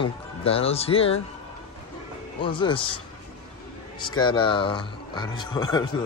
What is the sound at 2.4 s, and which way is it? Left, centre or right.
Speech, centre.